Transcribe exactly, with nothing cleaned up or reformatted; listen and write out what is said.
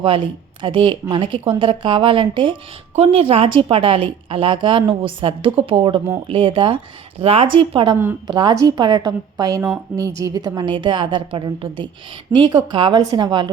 అదే మనకి కొందరు కావాలంటే కొన్ని రాజీ పడాలి. అలాగా నువ్వు సర్దుకుపోవడము లేదా రాజీ పడం రాజీ పడటం పైన నీ జీవితం అనేది ఆధారపడి ఉంటుంది. నీకు కావలసిన వాళ్ళు.